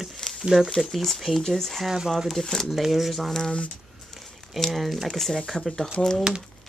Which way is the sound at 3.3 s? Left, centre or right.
Centre.